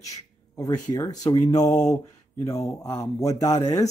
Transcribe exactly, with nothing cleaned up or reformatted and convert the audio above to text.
over here. So we know, you know, um, what that is.